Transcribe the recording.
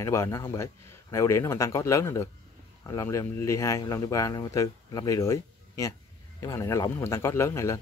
Nó bền, nó không bể. Này ưu điểm nó mình tăng cốt lớn lên được 25 ly 2, 25 ly 3, 25 ly 4, 25 ly rưỡi nha. Nếu mà này nó lỏng thì mình tăng cốt lớn này lên.